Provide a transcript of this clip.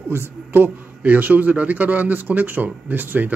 と、ヨシオ with Radical Andes Connection で出演いた。